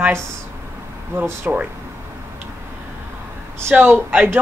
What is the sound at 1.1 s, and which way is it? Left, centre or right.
Speech, right.